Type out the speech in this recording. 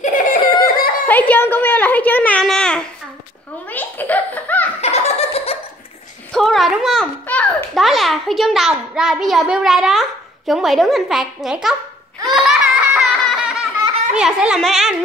Huy chương của Bill là huy chương nào nè? Không biết. Thua rồi đúng không? Đó là huy chương đồng. Rồi bây giờ Bill ra đó, chuẩn bị đứng hình phạt nhảy cốc. Bây giờ sẽ là Mai Anh.